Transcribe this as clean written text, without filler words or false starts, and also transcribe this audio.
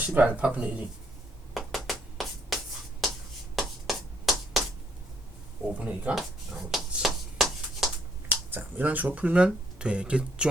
10의 알파분의 1이 5분의 2가 나오겠지. 자, 이런 식으로 풀면 되겠죠.